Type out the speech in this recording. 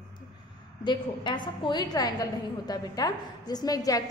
देखो ऐसा कोई ट्रायंगल नहीं होता बेटा जिसमें एग्जैक्टली।